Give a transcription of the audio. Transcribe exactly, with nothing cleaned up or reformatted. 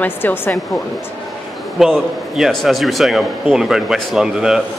Is still so important? Well, yes, as you were saying, I'm born and bred West Londoner.